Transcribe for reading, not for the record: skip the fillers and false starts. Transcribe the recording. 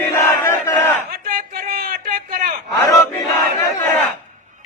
अटक करा, अटक करा. आरोपीला अटक करा.